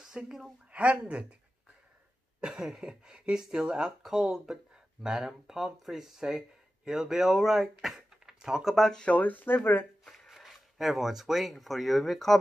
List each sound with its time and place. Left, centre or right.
0.0 s speech: centre
0.7 s speech: right
2.4 s speech: centre
9.1 s speech: left
10.2 s speech: centre